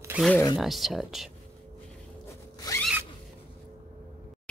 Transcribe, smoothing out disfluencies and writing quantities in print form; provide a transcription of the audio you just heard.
Very nice touch.